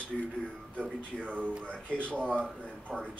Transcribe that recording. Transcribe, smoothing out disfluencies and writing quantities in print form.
Due to WTO case law, and in part it's